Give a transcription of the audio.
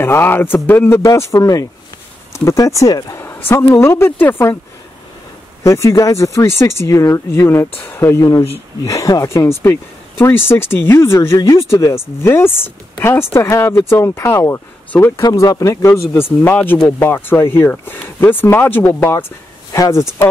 And it's been the best for me. But that's it. Something a little bit different. If you guys are 360 units, I can't even speak. 360 users, you're used to this. This has to have its own power. So it comes up and it goes to this module box right here. This module box has its